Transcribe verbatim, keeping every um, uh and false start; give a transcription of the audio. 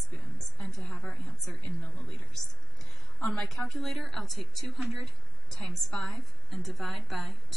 Spoons and to have our answer in milliliters. On my calculator, I'll take two hundred times five and divide by